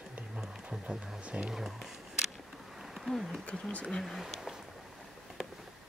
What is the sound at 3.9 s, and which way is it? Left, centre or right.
Speech, centre.